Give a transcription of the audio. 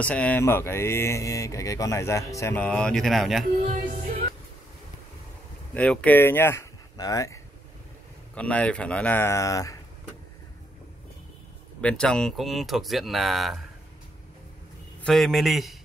Sẽ mở cái con này ra xem nó như thế nào nhé. Đây, ok nhá. Đấy. Con này phải nói là bên trong cũng thuộc diện là family.